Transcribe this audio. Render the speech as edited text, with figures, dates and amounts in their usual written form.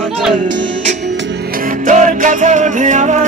তোর কথা ওঠে আমার।